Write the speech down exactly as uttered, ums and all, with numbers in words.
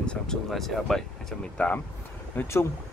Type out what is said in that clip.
Samsung Galaxy A bảy hai trăm mười tám. Nói chung.